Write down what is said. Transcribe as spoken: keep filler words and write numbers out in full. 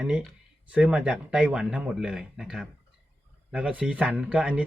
อันนี้ซื้อมาจากไต้หวันทั้งหมดเลยนะครับ แล้วก็สีสันก็อันนี้